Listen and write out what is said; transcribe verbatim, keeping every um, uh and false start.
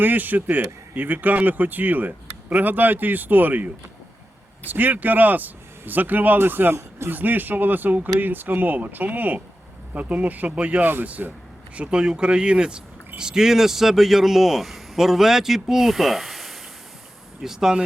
Знищити і віками хотіли. Пригадайте історію. Скільки раз закривалася і знищувалася українська мова? Чому? Та тому що боялися, що той українець скине з себе ярмо, порве ті пута і стане.